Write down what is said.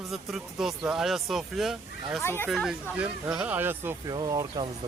Turibdi, do'stlar. Aya Sofiya, Aya Sofiyaga kel. Aha, Aya Sofiya o orqamizda.